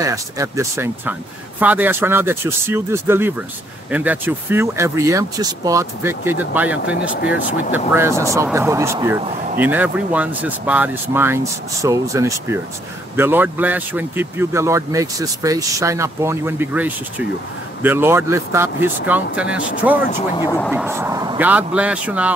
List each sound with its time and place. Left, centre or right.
0.0 s speech: centre
20.3 s speech: centre
20.7 s speech: centre